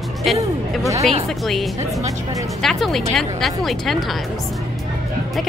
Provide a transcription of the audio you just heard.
And we're basically, that's much better than that's only 10. That's only 10 times. That